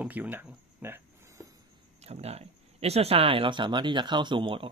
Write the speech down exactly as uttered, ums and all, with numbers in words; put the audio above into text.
ผิวหนังนะ ทำได้ Exercise เราสามารถที่จะเข้าสู่โหมดออก